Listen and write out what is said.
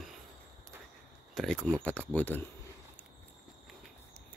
Try ko mapatakbo doon.